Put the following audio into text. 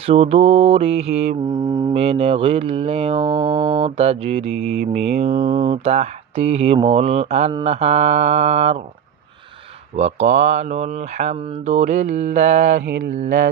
সুদুরিহিম মিন গিল্লিন তাজরি মিন তাহতিহিমুল আনহার وقالوا الحمد لله.